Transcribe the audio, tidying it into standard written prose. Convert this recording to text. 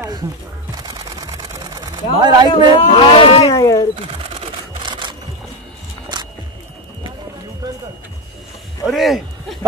भाई राइट में। अरे।